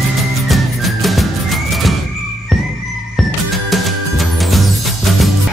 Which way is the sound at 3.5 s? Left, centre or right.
Centre.